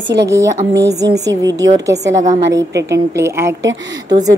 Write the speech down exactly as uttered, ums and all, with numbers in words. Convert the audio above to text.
कैसी लगी ये अमेजिंग सी वीडियो और कैसे लगा हमारे pretend play act, तो ज़रूर।